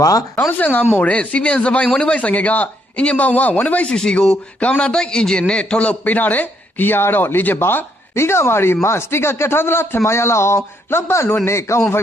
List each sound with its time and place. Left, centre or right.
0.0 s speech: left
0.6 s a man's voice: left
3.8 s a man's voice: centre; by 11.8 s left